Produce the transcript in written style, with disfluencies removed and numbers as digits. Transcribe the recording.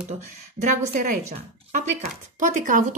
Dragostea era aici. A plecat. Poate că a avut